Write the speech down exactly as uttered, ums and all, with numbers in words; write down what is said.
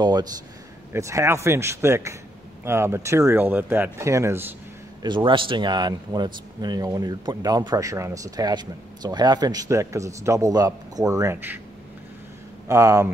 So it's, it's half inch thick uh, material that that pin is, is resting on when it's, you know, when you're putting down pressure on this attachment. So half inch thick because it's doubled up quarter inch. Um,